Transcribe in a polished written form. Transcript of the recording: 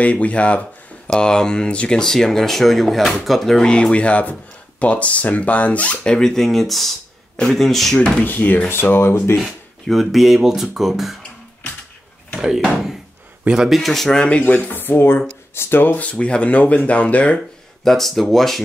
We have, as you can see, I'm gonna show you, we have the cutlery, we have pots and pans, everything should be here. So you would be able to cook. There you go. We have a Vitroceramic with 4 stoves. We have an oven down there. That's the washing.